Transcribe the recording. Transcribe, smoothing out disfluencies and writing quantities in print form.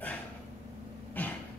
(no speech)